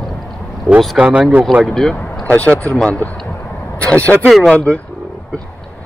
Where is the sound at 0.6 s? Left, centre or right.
Centre.